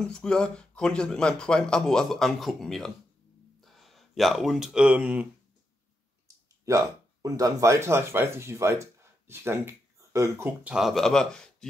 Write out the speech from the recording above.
Früher konnte ich das mit meinem Prime-Abo also angucken mir. Ja, und dann weiter, ich weiß nicht, wie weit ich dann geguckt habe, aber